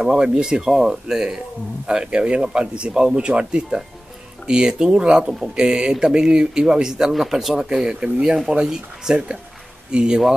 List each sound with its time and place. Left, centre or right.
0.0 s speech: centre